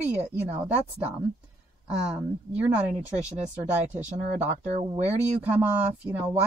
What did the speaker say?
You know, that's dumb. You're not a nutritionist or dietitian or a doctor. Where do you come off? You know, why